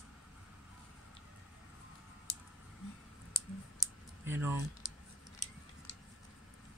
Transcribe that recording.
メロン。